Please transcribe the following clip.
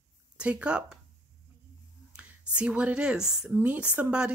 Take up. See what it is. Meet somebody.